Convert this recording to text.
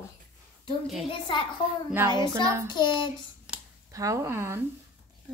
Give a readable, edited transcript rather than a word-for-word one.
Don't do this at home by Now we're yourself, kids. Power on.